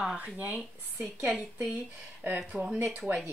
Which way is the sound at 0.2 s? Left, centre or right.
Right.